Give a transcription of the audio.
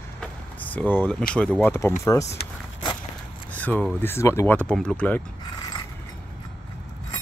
So let me show you the water pump first. So this is what the water pump look like.